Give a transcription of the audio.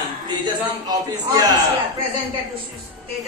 Tejas Singh official. Presented to.